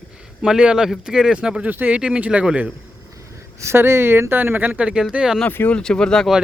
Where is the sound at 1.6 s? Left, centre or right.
Right.